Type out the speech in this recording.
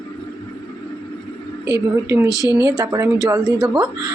এইভাবে একটু মিশিয়ে নিয়ে তারপরে আমি জল দিয়ে দেবো।